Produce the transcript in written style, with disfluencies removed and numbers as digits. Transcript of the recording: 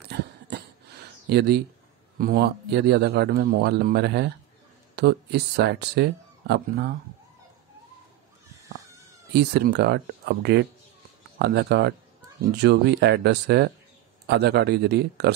यदि आधार कार्ड में mobile number है तो इस साइट से अपना ई श्रम कार्ड अपडेट, आधार कार्ड जो भी एड्रेस है आधार कार्ड के ज़रिए कर।